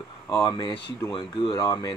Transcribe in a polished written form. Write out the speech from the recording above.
Oh man, she doing good. Oh man,